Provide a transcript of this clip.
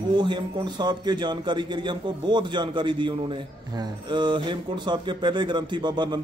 वो हेमकुंड साहब के जानकारी के लिए हमको बहुत जानकारी दी उन्होंने। हाँ। हेमकुंड साहब के पहले ग्रंथी बाबा।